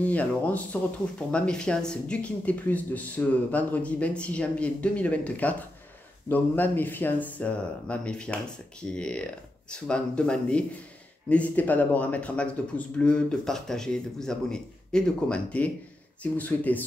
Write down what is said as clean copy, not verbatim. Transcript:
Alors on se retrouve pour ma méfiance du Quinté Plus de ce vendredi 26 janvier 2024. Donc ma méfiance qui est souvent demandée. N'hésitez pas d'abord à mettre un max de pouces bleus, de partager, de vous abonner et de commenter. Si vous souhaitez